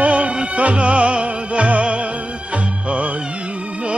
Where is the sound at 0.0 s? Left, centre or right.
Right.